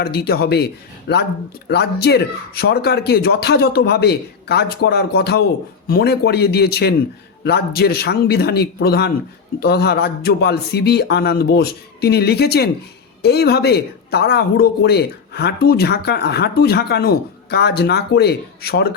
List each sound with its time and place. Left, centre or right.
0.0 s a man's voice: left